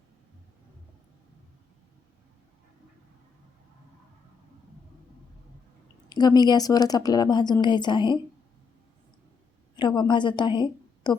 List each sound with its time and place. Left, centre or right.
6.1 s a woman's voice: centre
9.7 s a woman's voice: centre